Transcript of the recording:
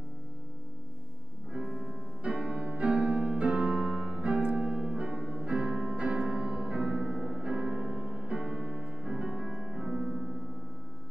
(no speech)